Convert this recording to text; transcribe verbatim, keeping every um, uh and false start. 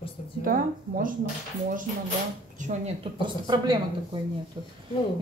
Просто Да, можно, можно, да. Почему нет? Тут просто проблемы такой нету. Ну,